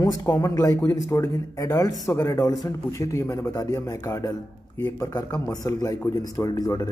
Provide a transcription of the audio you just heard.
Most common glycogen storage in adults, अगर adolescent पूछे तो ये मैंने बता दिया मैकार्डल, ये एक प्रकार का muscle glycogen storage disorder है।